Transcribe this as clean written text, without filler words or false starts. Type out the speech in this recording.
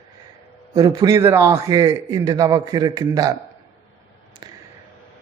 ஒரு புனிதராக இன்று நமக்கு இருக்கின்றார்.